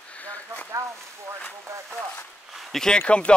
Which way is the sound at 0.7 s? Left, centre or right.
Right.